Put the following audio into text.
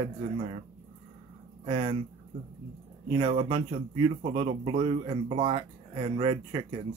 In there. And, you know, a bunch of beautiful little blue and black and red chickens.